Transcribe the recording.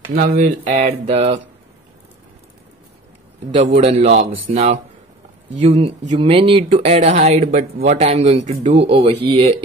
Now we'll add the wooden logs. Now you may need to add a height, but what I'm going to do over here